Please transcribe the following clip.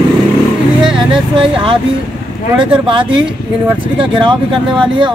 इसलिए NSUI अभी थोड़ी देर बाद ही यूनिवर्सिटी का घेराव भी करने वाली है।